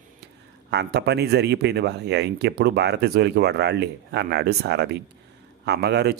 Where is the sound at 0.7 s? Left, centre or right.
Right.